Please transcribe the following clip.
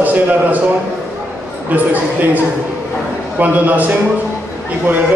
Ser la razón de su existencia. Cuando nacemos y por el